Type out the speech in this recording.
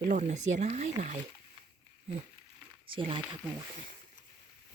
ไปร่อนน่ะเสียหลายหลาย เสียหลายคักเมื่อวานนี่